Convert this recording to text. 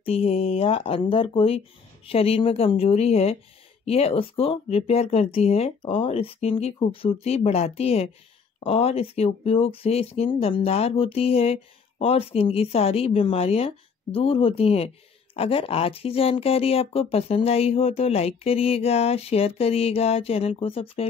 है या अंदर कोई शरीर में कमजोरी है, यह उसको रिपेयर करती है और स्किन की खूबसूरती बढ़ाती है। और इसके उपयोग से स्किन दमदार होती है और स्किन की सारी बीमारियां दूर होती हैं। अगर आज की जानकारी आपको पसंद आई हो तो लाइक करिएगा, शेयर करिएगा, चैनल को सब्सक्राइब।